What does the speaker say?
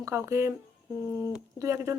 কাউকে দু একজন।